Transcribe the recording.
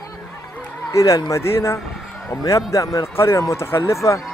إلى المدينة، ويبدأ من القرية المتخلفة.